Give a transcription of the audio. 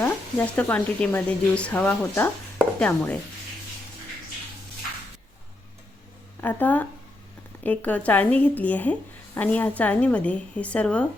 जास्त क्वांटिटीमध्ये ज्यूस हवा होता त्यामुळे. आता एक चाळणी घेतली आहे आणि या चाळणीमध्ये हे सर्व.